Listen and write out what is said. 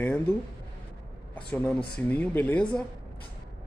Acionando o sininho, beleza?